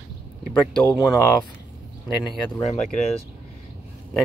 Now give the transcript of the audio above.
You break the old one off, and then you have the rim like it is. Then